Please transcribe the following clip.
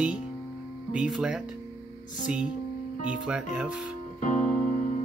B flat, C, E flat, F.